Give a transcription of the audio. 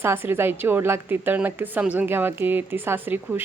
सासरी जायची ओढ लागती तर नक्कीच समजून घ्यावा की ती सासरी खुश.